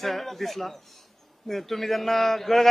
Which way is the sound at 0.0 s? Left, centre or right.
Centre.